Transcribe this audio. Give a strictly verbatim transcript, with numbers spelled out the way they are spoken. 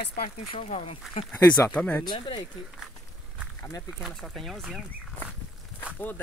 Faz parte do enxoval, não? Exatamente. Eu lembrei que a minha pequena só tem onze anos. Ou